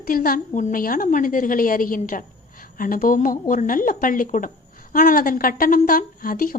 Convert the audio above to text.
தான் உண்மையான மனிதர்களை அறிகின்றான். அனுபவமோ ஒரு நல்ல பள்ளிக்கூடம், ஆனால் அதன் கட்டணம்தான் அதிகம்.